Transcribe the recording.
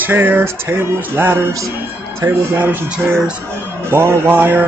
Chairs, tables, ladders, and chairs, barbed wire.